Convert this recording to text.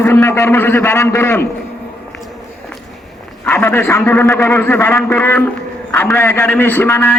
কর্মসূচি পালন করুন, আমাদের শান্তিপূর্ণ কর্মসূচি পালন করুন। আমরা একাডেমির সীমানায়।